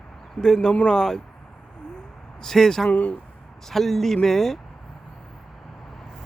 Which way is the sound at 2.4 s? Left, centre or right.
Centre.